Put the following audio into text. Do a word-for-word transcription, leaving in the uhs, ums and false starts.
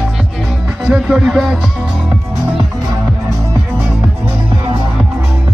ten thirty batch.